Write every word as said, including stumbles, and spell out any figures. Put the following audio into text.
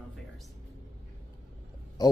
Affairs.